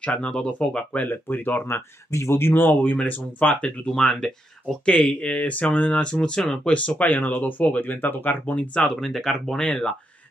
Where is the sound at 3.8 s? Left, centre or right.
Centre; by 6.0 s left.